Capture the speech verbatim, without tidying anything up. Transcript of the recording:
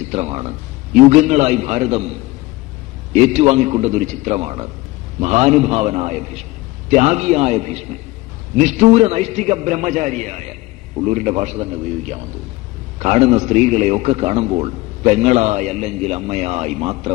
ചിത്രമാണ്. യുഗങ്ങളായി ഭാരതം ഏറ്റുവാങ്ങിക്കൊണ്ടതൊരു ചിത്രമാണ്. മഹാനുഭാവനായ ഭീഷ്മൻ, ത്യാഗിയായ ഭീഷ്മൻ, നിഷ്ഠൂര നൈഷ്ഠിക ബ്രഹ്മചാരിയായ, ഉള്ളൂരിന്റെ ഭാഷ തന്നെ ഉപയോഗിക്കാമെന്ന് തോന്നുന്നു. കാണുന്ന സ്ത്രീകളെയൊക്കെ കാണുമ്പോൾ പെങ്ങളായി അല്ലെങ്കിൽ അമ്മയായി മാത്രം.